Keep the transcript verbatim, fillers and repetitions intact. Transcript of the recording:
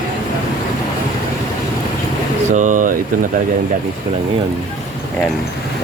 So, ito na talaga yung dating eskwela ngayon. Ayan.